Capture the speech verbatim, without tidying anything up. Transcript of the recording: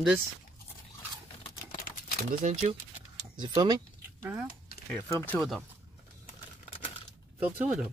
This. Film this, ain't you? Is it filming? Uh-huh. Here, film two of them. Film two of them.